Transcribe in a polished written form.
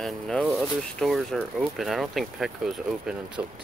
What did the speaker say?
And no other stores are open. I don't think Petco's open until